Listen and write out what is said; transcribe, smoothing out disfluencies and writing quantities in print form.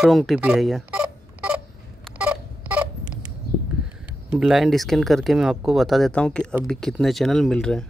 Strong TV है ये। Blind scan करके मैं आपको बता देता हूँ कि अभी कितने चैनल मिल रहे हैं।